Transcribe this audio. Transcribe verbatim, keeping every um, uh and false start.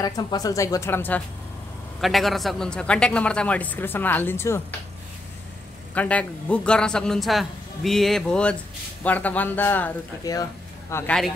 राख्छौँ। पसल चाहिँ गोछडामा छ, कन्ट्याक्ट गर्न सक्नुहुन्छ। कन्ट्याक्ट नम्बर चाहिँ म डिस्क्रिप्सनमा हालिदिन्छु, कन्ट्याक्ट बुक गर्न सक्नुहुन्छ। बिहे, भोज, व्रतबन्धहरू के के हो, कार्य।